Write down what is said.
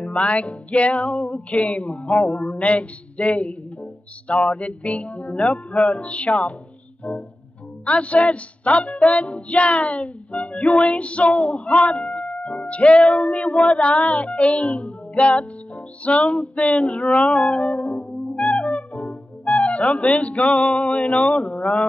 My gal came home next day, started beating up her chops. I said, stop that jive, you ain't so hot. Tell me what I ain't got. Something's wrong. Something's going on wrong.